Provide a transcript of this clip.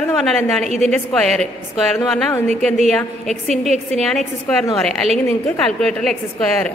എന്ന് പറഞ്ഞാൽ എന്താണ്? ഇതിന്റെ സ്ക്വയർ. സ്ക്വയർ എന്ന് പറഞ്ഞാൽ നിങ്ങൾക്ക് എന്ത് ചെയ്യുക? എക്സ് ഇൻറ്റു എക്സിനെയാണ് എക്സ് സ്ക്വയർ എന്ന് പറയുക. അല്ലെങ്കിൽ നിങ്ങൾക്ക് കാൽക്കുലേറ്ററിൽ എക്സ് സ്ക്വയർ.